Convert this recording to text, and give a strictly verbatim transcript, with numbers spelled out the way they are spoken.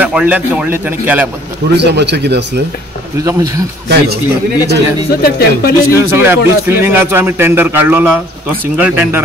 व्हडल्यान व्हडलें तेणी केल्या बद्दल. टुरिजमाचें कितें आसलें? टुरिजमाचें सगळ्या बीच क्लिनिंगाचो आमी टेंडर काडलेलो, तो सिंगल टेंडर.